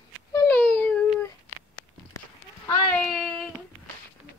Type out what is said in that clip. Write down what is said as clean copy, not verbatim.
Hello. Hi.